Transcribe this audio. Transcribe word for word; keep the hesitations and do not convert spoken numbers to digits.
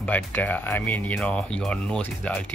But uh, I mean, you know, your nose is the ultimate.